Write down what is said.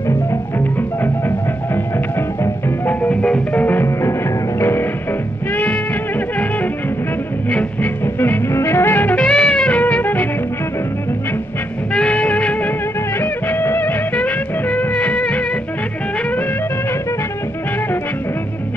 (no speech)